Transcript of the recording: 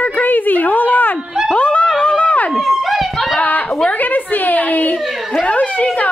Crazy. Hold on. Hold on, hold on. We're going to see who she